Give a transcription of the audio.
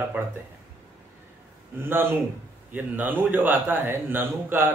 पढ़ते हैं। ननु, ये ननु जब आता है, ननु का